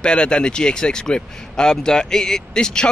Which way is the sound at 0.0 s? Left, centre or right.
Centre.